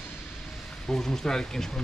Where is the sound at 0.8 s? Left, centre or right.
Centre.